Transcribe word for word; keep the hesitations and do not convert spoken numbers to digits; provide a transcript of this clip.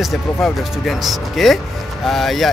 The profile of the students. Okay, uh, yeah.